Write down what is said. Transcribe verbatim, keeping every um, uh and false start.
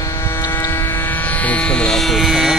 And he's coming out for a pass.